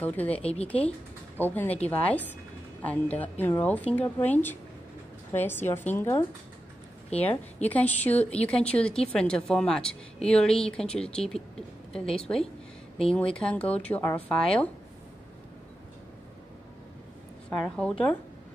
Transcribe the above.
Go to the APK, open the device, and enroll fingerprint. Press your finger. Here you can choose different format. Usually you can choose GP this way. Then we can go to our file holder.